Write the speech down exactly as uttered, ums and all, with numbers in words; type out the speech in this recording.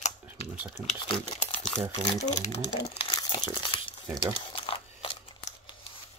One second, just be careful when you're pulling it out. There you go.